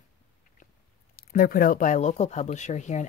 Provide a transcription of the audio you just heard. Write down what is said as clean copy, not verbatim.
They're put out by a local publisher here in